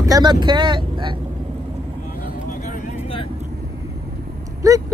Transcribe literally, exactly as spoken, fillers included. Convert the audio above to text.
Come okay. Click.